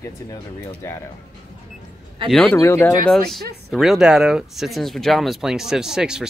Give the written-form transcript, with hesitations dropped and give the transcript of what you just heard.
Get to know the real Datto. You know what the real Datto does? Like the real Datto sits in his pajamas playing Civ 6 for